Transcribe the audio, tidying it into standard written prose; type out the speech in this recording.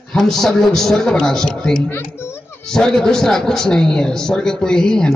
हम सब लोग स्वर्ग बना सकते हैं। स्वर्ग दूसरा कुछ नहीं है, स्वर्ग तो यही है।